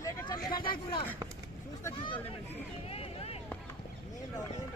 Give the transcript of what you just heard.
लेके चल पूरा। सोचता क्यों चलने में?